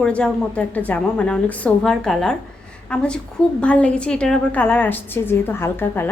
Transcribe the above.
পরে যাওয়ার মতো একটা জামা, মানে অনেক সোভার কালার। আমার কাছে খুব ভালো লেগেছে। এটার আবার কালার আসছে, যেহেতু হালকা কালার।